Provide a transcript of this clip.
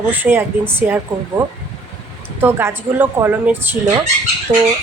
অবশ্যই একদিন শেয়ার করব। তো গাছগুলো কলমের ছিল, তো।